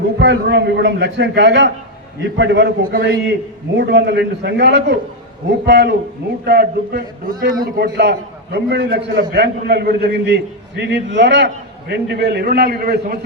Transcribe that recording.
రూపాయల రుణం ఇవ్వడం లక్ష్యం కాగా ఇప్పటి వరకు 1302 సంఘాలకు రూపాయలు 173 కోట్ల 9 లక్షల బ్యాంకు రుణాలు ఇవ్వడం జరిగింది. శ్రీనిధి ద్వారా 2024-20 సంవత్సరం.